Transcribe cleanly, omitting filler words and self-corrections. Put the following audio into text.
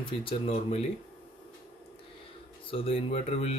Feature normally. So the inverter will